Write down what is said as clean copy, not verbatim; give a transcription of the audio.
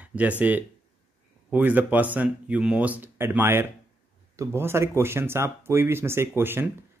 जैसे who is the person you most admire. तो बहुत सारे क्वेश्चन आप कोई भी इसमें से एक क्वेश्चन।